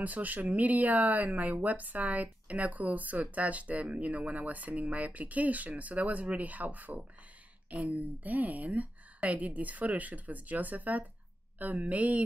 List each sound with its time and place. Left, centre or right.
0.0 s speech: right